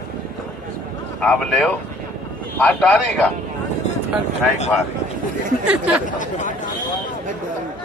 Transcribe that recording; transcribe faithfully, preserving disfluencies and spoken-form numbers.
अब ले फाड़ डारी का नहीं फाड़ी।